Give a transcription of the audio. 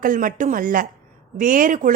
மட்டும் அல்ல, வேறு.